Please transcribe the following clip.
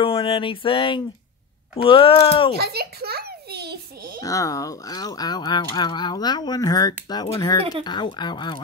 Ruin anything. Whoa! Because you're clumsy, see? Oh, ow, ow, ow, ow, ow. That one hurt. That one hurt. Ow, ow, ow.